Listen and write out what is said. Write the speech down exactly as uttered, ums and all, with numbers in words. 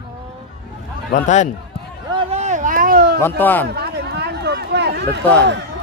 Văn Thanh, Văn Toàn, Đức Toàn.